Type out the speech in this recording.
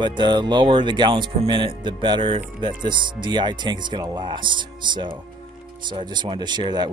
But the lower the gallons per minute, the better that this DI tank is going to last. So I just wanted to share that.